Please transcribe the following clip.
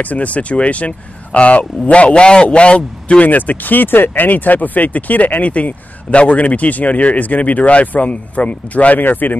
In this situation. While doing this, the key to any type of fake, the key to anything that we're going to be teaching out here is going to be derived from driving our feet and